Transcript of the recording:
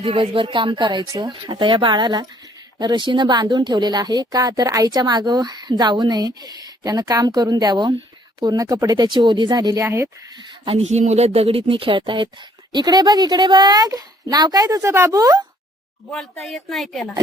दिवसभर काम करायचं. आता या बाळाला रशीनं बांधून ठेवलेलं आहे, का तर आईच्या मागं जाऊ नये, त्यानं काम करून द्यावं. पूर्ण कपडे त्याची ओली झालेली आहेत आणि ही मुलं दगडीतनी खेळतायत. इकडे बघ, इकडे बघ. नाव काय तुझं बाबू? बोलता येत नाही त्याला.